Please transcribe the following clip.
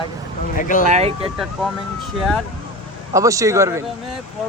একটা লাইক, একটা comment, share অবশ্যই করবেন।